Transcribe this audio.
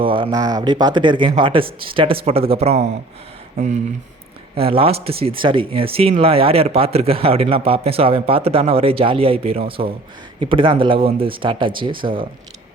நான் அப்படியே பார்த்துட்டே இருக்கேன். வாட்டர் ஸ்டேட்டஸ் போட்டதுக்கப்புறம் லாஸ்ட் சாரி சீன்லாம் யார் யார் பார்த்துருக்கா அப்படின்லாம் பார்ப்பேன். ஸோ அவன் பார்த்துட்டான்னா ஒரே ஜாலியாகி போயிடும். ஸோ இப்படி தான் அந்த லவ் வந்து ஸ்டார்ட் ஆச்சு. ஸோ.